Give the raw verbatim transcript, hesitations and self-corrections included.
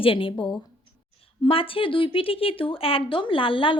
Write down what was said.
ভেজে নেব। মাছের দুই পিঠই কিন্তু একদম লাল লাল।